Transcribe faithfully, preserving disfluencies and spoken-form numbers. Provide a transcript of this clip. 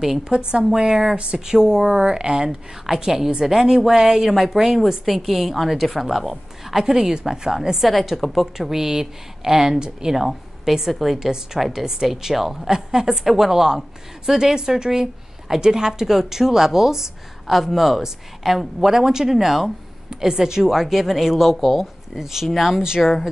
Being put somewhere secure and I can't use it anyway. You know, my brain was thinking on a different level. I could have used my phone. Instead, I took a book to read and, you know, basically just tried to stay chill as I went along. So the day of surgery, I did have to go two levels of Mohs. And what I want you to know is that you are given a local. She numbs your